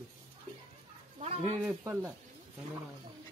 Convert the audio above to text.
இது இப்போ இல்லை. கொஞ்ச நேரம் ஆகட்டும்.